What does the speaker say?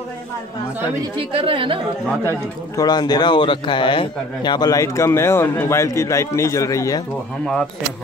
स्वामी जी ठीक कर रहे हैं ना? माता जी थोड़ा अंधेरा हो रखा है, यहाँ पर लाइट कम है और मोबाइल की लाइट नहीं जल रही है। तो हम आपसे।